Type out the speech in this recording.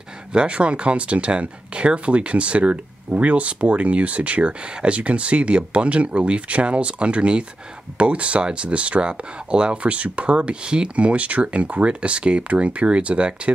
Vacheron Constantin carefully considered real sporting usage here. As you can see, the abundant relief channels underneath both sides of the strap allow for superb heat, moisture, and grit escape during periods of activity.